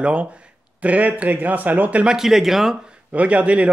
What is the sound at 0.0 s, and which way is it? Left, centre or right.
A man's voice, right.